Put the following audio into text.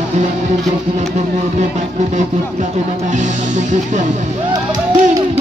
Kuha ng jersey number 9, back to Bautista, umatake ng tatlong puntos.